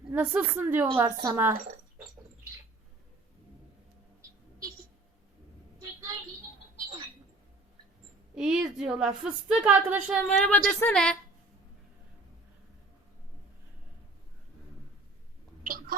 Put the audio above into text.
Nasılsın diyorlar sana. İyiyiz diyorlar. Fıstık arkadaşlar merhaba desene.